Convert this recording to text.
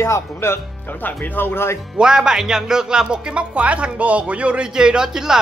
Học cũng được, cẩn thận bị thu thôi. Qua bạn nhận được là một cái móc khóa thằng bồ của Yoriichi, đó chính là